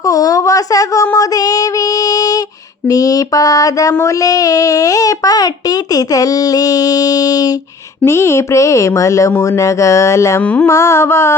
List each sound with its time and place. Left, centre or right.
0.0 s child singing: left
8.0 s speech: left
10.4 s carnatic music: centre
10.7 s speech: left